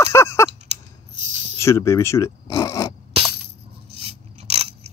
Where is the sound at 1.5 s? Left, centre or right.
Centre.